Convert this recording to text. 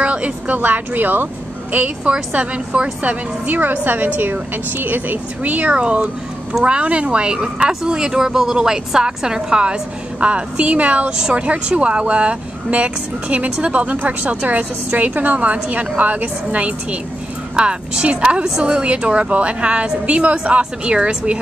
Girl is Galadriel, A4747072, and she is a 3-year-old brown and white with absolutely adorable little white socks on her paws. Female short-haired Chihuahua mix who came into the Baldwin Park shelter as a stray from El Monte on August 19th. She's absolutely adorable and has the most awesome ears we have